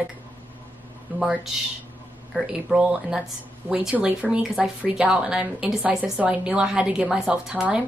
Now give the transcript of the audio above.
March or April, and that's way too late for me because I freak out and I'm indecisive, so I knew I had to give myself time.